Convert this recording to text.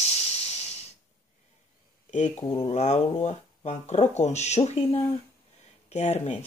Ei kuulu laulua, vaan krokon suhinaa, käärmeen.